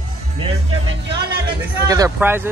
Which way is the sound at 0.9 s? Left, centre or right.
Right.